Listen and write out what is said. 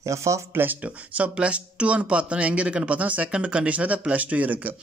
F of plus 2. So plus 2ன்னு பார்த்தோன்னா எங்கே இருக்குன்னு பார்த்தோன்னா செகண்ட் கண்டிஷனில் தான் ப்ளஸ் 2 இருக்குது.